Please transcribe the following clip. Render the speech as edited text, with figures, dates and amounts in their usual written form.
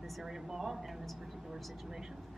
This area of law and this particular situation.